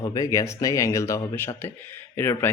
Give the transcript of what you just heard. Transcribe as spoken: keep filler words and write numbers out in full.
হবে, গ্যাস নেই, অ্যাঙ্গেল দেওয়া হবে সাথে। এটার প্রাইস।